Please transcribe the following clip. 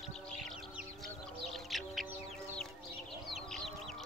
(no speech)